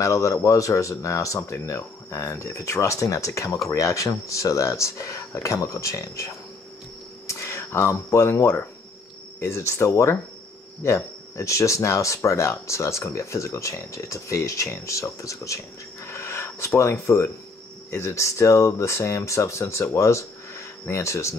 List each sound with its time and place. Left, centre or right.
0.0 s speech: left